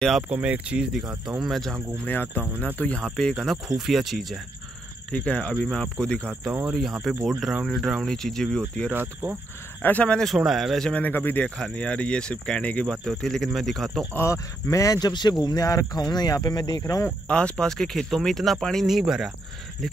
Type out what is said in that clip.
आपको मैं एक चीज़ दिखाता हूँ, मैं जहाँ घूमने आता हूँ ना तो यहाँ पे एक है ना खुफिया चीज़ है, ठीक है, अभी मैं आपको दिखाता हूँ। और यहाँ पे बहुत डरावनी डरावनी चीज़ें भी होती है रात को, ऐसा मैंने सुना है, वैसे मैंने कभी देखा नहीं यार, ये सिर्फ कहने की बातें होती है, लेकिन मैं दिखाता हूँ। मैं जब से घूमने आ रखा हूँ ना यहाँ पे, मैं देख रहा हूँ आस पास के खेतों में इतना पानी नहीं भरा, लेकिन।